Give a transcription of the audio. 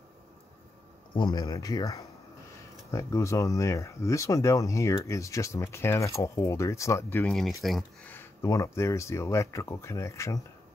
We'll manage here. That goes on there. This one down here is just a mechanical holder. It's not doing anything. The one up there is the electrical connection.